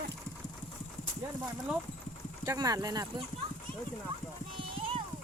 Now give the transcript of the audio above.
เดี๋ยวบ่อยมันลบ จักหมัดเลยนะเบิ้ง เดี๋ยวจะนับดอก.